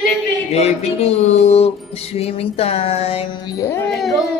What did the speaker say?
Baby Luke, swimming time. Yeah! Go.